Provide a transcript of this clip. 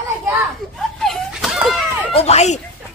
ओ भाई।